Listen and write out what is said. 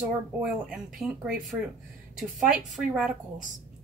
Absorb oil and pink grapefruit to fight free radicals.